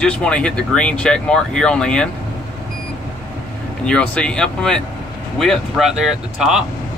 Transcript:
Just want to hit the green check mark here on the end, and you'll see implement width right there at the top.